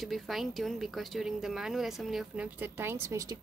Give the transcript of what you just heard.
To be fine-tuned because during the manual assembly of nibs the tines may stick.